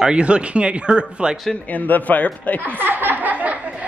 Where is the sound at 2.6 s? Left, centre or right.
Right.